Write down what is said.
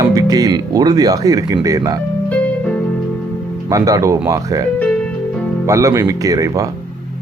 நம்பிக்கையில் உறுதியாக இருக்கின்றேனா? மன்றாடுவோமாக. வல்லமை மிக்க இறைவா,